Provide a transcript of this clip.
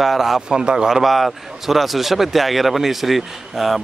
आफन्त, घरबार, छोराछोरी सबै त्यागेर पनि यसरी।